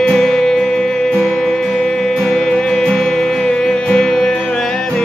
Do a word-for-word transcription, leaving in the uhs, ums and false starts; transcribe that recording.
(no speech)